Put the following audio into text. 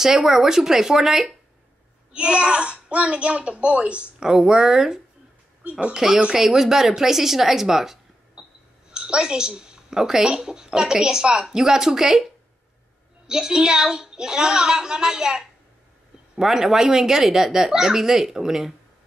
Say word, what you play, Fortnite? Yeah. We're on the game with the boys. Oh, word? Okay. What's better, PlayStation or Xbox? PlayStation. Okay. Got the PS5. You got 2K? Yeah, no, not yet. Why you ain't get it? That be lit over there.